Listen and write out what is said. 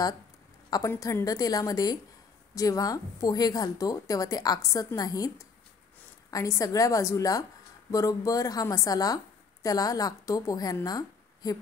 आपण थंड तेलामध्ये जेव्हा पोहे घालतो तेव्हा ते आकसत नाहीत आणि सगळ्या बाजूला बरोबर हा मसाला त्याला लागतो पोह्यांना. हे.